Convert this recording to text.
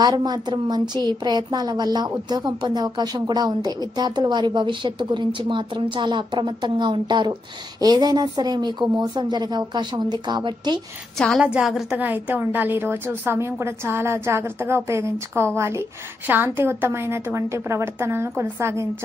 వారు మాత్రం మంచి ప్రయత్నాల వల్ల ఉద్యోగం పొందే అవకాశం కూడా ఉంది. విద్యార్థులు వారి భవిష్యత్తు గురించి మాత్రం చాలా అప్రమత్తంగా ఉంటారు. ఏదైనా సరే మీకు మోసం జరిగే అవకాశం ఉంది కాబట్టి చాలా జాగ్రత్తగా అయితే ఉండాలి. ఈ రోజు సమయం కూడా చాలా జాగ్రత్తగా ఉపయోగించుకోవాలి. శాంతియుతమైనటువంటి ప్రవర్తనను కొనసాగించాలి.